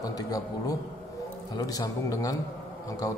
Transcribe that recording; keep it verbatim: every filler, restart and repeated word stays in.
tiga puluh, lalu disambung dengan angka.